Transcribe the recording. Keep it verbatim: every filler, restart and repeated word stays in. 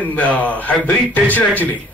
I very touch actually.